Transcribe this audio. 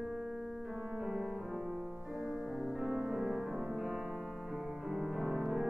(no speech)